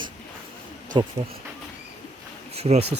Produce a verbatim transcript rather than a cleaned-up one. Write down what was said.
Toprak. Şurası.